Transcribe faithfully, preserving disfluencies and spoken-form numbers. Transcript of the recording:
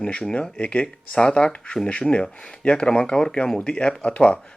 शून्य एक एक सात आठ शून्य शून्य या क्रमांकावर किंवा मोदी ॲप अथवा.